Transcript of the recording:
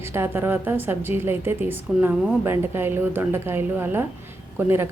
Next ఆ తర్వాత సబ్జీలు అయితే తీసుకున్నాము. బెండకాయలు, దొండకాయలు అలా కొన్ని రకాల.